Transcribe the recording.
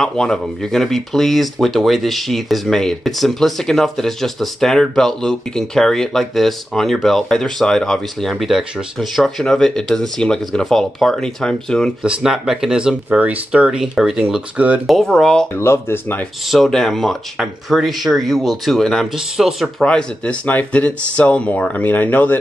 Not one of them. You're going to be pleased with the way this sheath is made. It's simplistic enough that it's just a standard belt loop. You can carry it like this on your belt, either side, obviously ambidextrous. Construction of it, it doesn't seem like it's going to fall apart anytime soon. The snap mechanism, very sturdy. Everything looks good. Overall, I love this knife so damn much. I'm pretty sure you will too, and I'm just so surprised that this knife didn't sell more. I mean, I know that